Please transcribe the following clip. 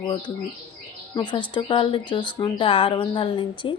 పోతుంది. First quality చూసుకుంటే 600 నుంచి.